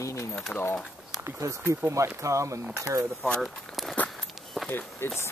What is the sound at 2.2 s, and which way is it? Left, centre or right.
Speech, right.